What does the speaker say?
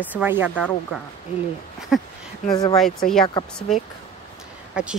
Своя дорога, или называется Якобсвег.